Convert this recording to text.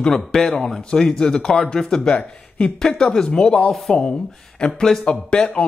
Going to bet on him. So the car drifted back. He picked up his mobile phone and placed a bet on